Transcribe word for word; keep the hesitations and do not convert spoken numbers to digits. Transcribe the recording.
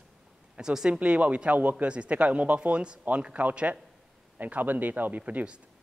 And so simply what we tell workers is take out your mobile phones on Kakao Chat, and carbon data will be produced.